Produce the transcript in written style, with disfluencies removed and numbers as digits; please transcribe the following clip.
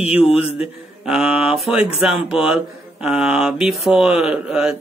Used, for example, before.